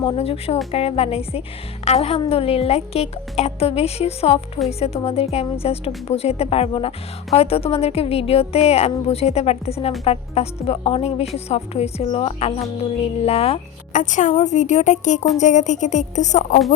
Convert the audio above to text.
মনোযোগ সহকারে বানাইছি। আলহামদুলিল্লাহ কেক এত বেশি সফট হয়েছে, তোমাদেরকে আমি জাস্ট বুঝাইতে পারবো না। হয়তো তোমাদেরকে ভিডিওতে আমি বুঝাইতে পারতেছি না, বাট বাস্তবে অনেক বেশি সফট হয়েছিল আলহামদুলিল্লাহ। আচ্ছা, আমার ভিডিওটা কে কোন জায়গা থেকে দেখতেছো?